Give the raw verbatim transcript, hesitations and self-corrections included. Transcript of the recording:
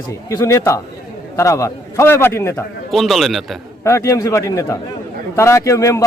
কিছু নেতা, তারা আবার সবাই পার্টির নেতা। কোন দলের নেতা? হ্যাঁ, টিএমসি পার্টির নেতা। তারা কেউ মেম্বার।